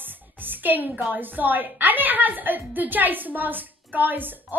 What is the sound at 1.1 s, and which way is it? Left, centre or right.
A woman's voice, right.